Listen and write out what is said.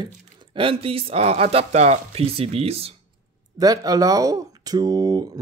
And these are adapter PCBs that allow to